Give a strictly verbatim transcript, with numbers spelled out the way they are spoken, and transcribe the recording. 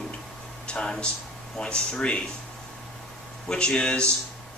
Times zero point three, which is